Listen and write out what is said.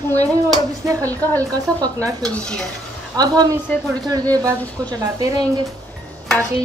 हुए हैं और अब इसने हल्का हल्का सा पकना शुरू किया है। अब हम इसे थोड़ी थोड़ी देर बाद इसको चलाते रहेंगे ताकि।